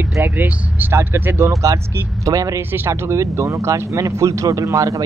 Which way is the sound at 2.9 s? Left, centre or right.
Right.